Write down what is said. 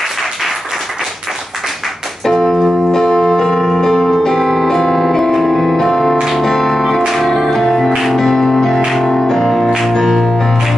(no speech)